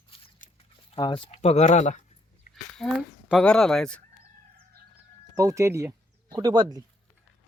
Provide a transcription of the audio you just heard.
आज पगार आला. पगार आला आज. पावती आली आहे. कुठे बदली?